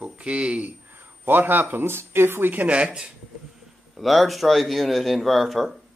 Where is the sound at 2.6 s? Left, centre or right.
Right.